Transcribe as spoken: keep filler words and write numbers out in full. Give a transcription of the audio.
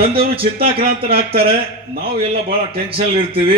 ತಂದೆಯವರು ಚಿಂತಾಕ್ರಾಂತರಾಗ್ತಾರೆ. ನಾವು ಎಲ್ಲ ಬಹಳ ಟೆನ್ಷನ್ ಇರ್ತೀವಿ.